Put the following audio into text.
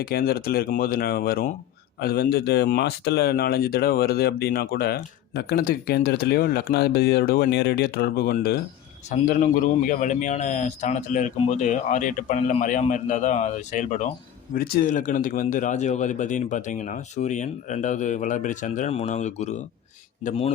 கேந்திரத்தில் இருக்கும்போது வரும். அது வந்து இந்த மாதத்தில் 4-5 தடவை வருது அப்படின்னா கூட லக்கணத்துக்கு கேந்திரத்துலேயோ லக்னாதிபதியோடவோ நேரடியாக தொடர்பு கொண்டு சந்திரனும் குருவும் மிக வலிமையான ஸ்தானத்தில் இருக்கும்போது 6, 8, 12 மறையாமல் இருந்தால் தான் அது செயல்படும். விருச்சிக லக்கணத்துக்கு வந்து ராஜயோகாதிபதினு பார்த்தீங்கன்னா சூரியன், ரெண்டாவது வளர்பிறை சந்திரன், மூணாவது குரு. இந்த 3.